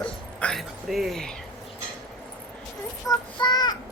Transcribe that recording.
अरे बापरे.